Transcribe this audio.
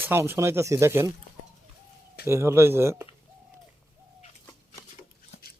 Sound শোনাইতেছি, দেখেন। এই হলো যে।